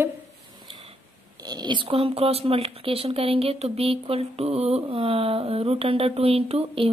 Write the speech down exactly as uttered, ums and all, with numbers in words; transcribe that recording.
इसको हम cross multiplication करेंगे तो b equal to root under two into a।